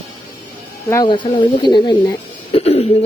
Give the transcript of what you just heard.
লাউ গাছ হইব কিনা জানি না।